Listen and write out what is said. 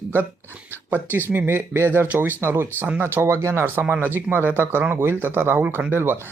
ગત 25મી મે 2024ના રોજ સાંજના 6 વાગ્યાના અરસામાં નજીકમાં રહેતા કરણ ગોહિલ તથા રાહુલ ખંડેલવાલ.